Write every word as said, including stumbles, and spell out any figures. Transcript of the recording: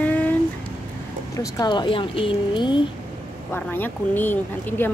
Terus kalau yang ini warnanya kuning, nanti dia.